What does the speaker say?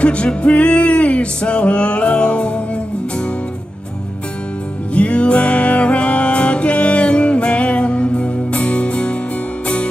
Could you be so alone? You arrogant man.